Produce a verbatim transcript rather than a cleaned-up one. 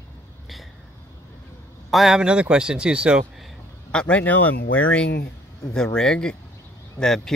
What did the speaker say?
I have another question too. So uh, right now I'm wearing the rig, the